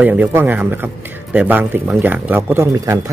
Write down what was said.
อย่างเดียวก็งามนะครับ แต่บางสิ่งบางอย่างเราก็ต้องมีการ